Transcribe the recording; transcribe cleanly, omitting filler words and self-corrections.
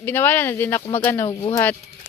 Binawalan na din ako magano, buhat.